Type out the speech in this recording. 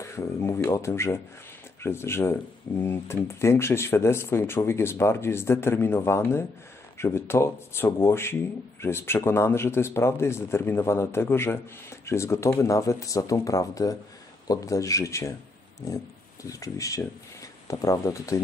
Mówi o tym, że tym większe jest świadectwo, im człowiek jest bardziej zdeterminowany, żeby to, co głosi, że jest przekonany, że to jest prawda, jest zdeterminowany do tego, że jest gotowy nawet za tą prawdę oddać życie. Nie? To jest oczywiście ta prawda tutaj.